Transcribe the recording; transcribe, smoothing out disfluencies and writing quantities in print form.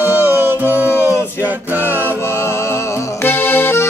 Todo se acaba.